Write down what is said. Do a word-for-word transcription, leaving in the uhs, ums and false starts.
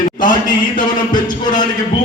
తాటి ఈత వనం పెంచుకోవడానికి.